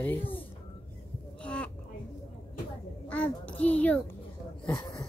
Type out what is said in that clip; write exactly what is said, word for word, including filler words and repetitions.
Abdiyo.